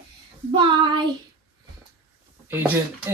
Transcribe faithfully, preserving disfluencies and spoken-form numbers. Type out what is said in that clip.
Bye. Agent.